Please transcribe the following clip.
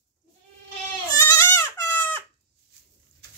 (no speech)